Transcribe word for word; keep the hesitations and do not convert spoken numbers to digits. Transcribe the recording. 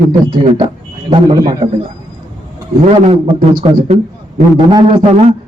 Interest చేయట దాన్ని మళ్ళీ మాకు అర్థం కాదు. ఏమో నాకు మాకు తెలుసుకోవాల్సి నేను డిమాండ్ చేస్తానా.